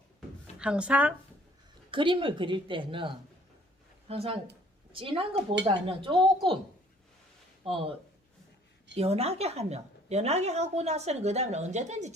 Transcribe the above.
항상 그림을 그릴 때는 항상 진한 것보다는 조금 연하게 하면, 연하게 하고 나서는 그 다음에 언제든지.